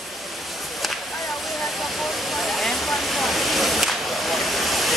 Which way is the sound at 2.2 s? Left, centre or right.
Centre.